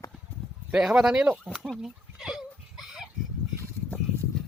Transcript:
เตะเข้ามาทางนี้ลูก